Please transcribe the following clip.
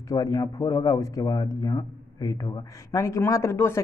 उसके बाद यहाँ 4 होगा, उसके बाद यहाँ 8 होगा, यानी कि मात्र 2।